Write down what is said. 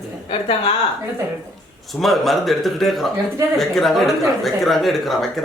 எடுத்தாங்களா? எடுத்தாரு. சும்மா மருந்து எடுத்துக்கிட்டே இருக்கிறான். எடுத்துட்டே தான் வைக்கிறாங்க, எடுக்கிறான், வைக்கிறாங்க, எடுக்கிறான், வைக்கிறாங்க.